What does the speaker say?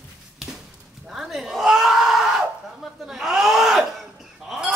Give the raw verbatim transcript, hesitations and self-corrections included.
ನಾನೇ. ಧರ್ಮತ್ತನ.